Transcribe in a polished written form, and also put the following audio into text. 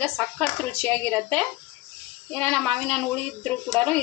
ಸಖತ್ ರುಚಿಯಾಗಿರುತ್ತೆ. ಏನಾನ ಮಾವಿನ ಹಣ್ಣು ಹುಳಿ ಇದ್ದರೂ ಕೂಡ.